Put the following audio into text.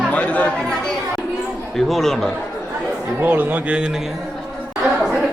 ഈ ഹോള് കണ്ട, ഈ ഹോള് നോക്കി കഴിഞ്ഞിട്ടുണ്ടെങ്കിൽ.